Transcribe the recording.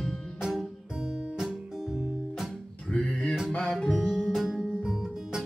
Playing my blues.